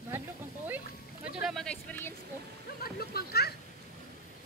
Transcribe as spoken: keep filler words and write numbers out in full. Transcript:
Mahadlok man ko oy. Medyo na maka-experience ko. Madlok man ka.